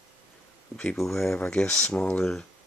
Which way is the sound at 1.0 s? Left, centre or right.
Centre.